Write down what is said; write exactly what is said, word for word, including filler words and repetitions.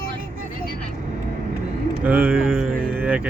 এক।